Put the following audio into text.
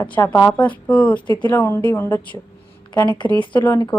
పాపపు స్థితిలో ఉండి ఉండొచ్చు, కానీ క్రీస్తులోనికి.